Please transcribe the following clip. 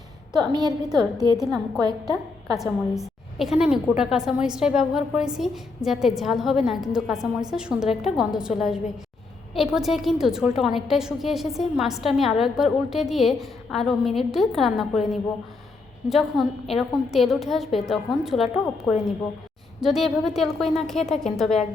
তো আমি এর ভিতর দিয়ে দিলাম কয়েকটা কাঁচামরিচ। এখানে আমি গোটা কাঁচামরিচটাই ব্যবহার করেছি, যাতে ঝাল হবে না, কিন্তু কাঁচামরিচের সুন্দর একটা গন্ধ চলে আসবে। এই পর্যায়ে কিন্তু ঝোলটা অনেকটাই শুকিয়ে এসেছে। মাছটা আমি আরও একবার উল্টে দিয়ে আরও মিনিট দুয়েক রান্না করে নিব। যখন এরকম তেল উঠে আসবে তখন চুলাটা অফ করে নিব। যদি এভাবে তেল কই না খেয়ে থাকেন তবে।